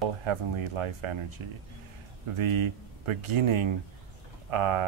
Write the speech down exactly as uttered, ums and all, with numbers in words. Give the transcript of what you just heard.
Heavenly life energy, the beginning uh,